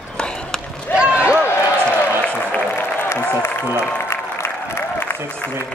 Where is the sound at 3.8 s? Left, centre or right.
Left.